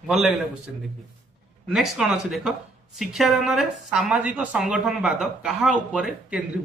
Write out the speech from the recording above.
ଭଲ ଲାଗିଲା କ୍ୱେଶ୍ଚନ ଦେଖି। ନେକ୍ସଟ କଣ ଅଛି ଦେଖ, ଶିକ୍ଷାଦାନରେ ସାମାଜିକ ସଂଗଠନବାଦ କାହା ଉପରେ କେନ୍ଦ୍ରୀଭୂତ?